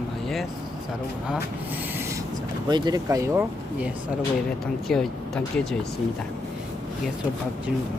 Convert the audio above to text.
예, 사료가 자, 보여드릴까요? 예, 사료가 이렇게 담겨져 있습니다. 이게 술 밥 주는 거.